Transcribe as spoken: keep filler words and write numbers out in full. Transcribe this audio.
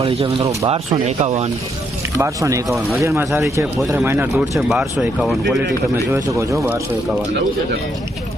છે મિત્રો બારસો ને એકાવન, બારસો ને એકાવન. વજનમાં સારી છે, પોતરે માઇનર દૂર છે. બારસો એકાવન. ક્વોલિટી તમે જોઈ શકો છો, બારસો એકાવન.